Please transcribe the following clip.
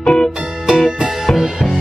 (no speech)